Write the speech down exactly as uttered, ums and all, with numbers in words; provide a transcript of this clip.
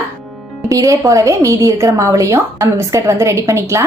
இப்போ இதே போலவே மீதி இருக்கிற மாவுலையும் நம்ம பிஸ்கட் வந்து ரெடி பண்ணிக்கலாம்.